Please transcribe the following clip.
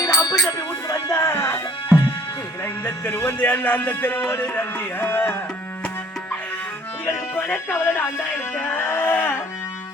நான் அம்பு தம்பி வீட்டுக்கு வந்தா நான் இந்த தெரு வந்து என்ன அந்த தெருவோடு நந்தியா. எனக்கு பண கவலைடா அண்டா எனக்கு.